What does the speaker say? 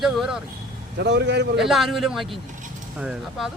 വിവരം അറിയും. ചേട്ടാ, ഒരു കാര്യം പറഞ്ഞു. എല്ലാ ആനുകൂല്യം വാങ്ങിക്കുകയും ചെയ്യും. അപ്പോൾ അത്.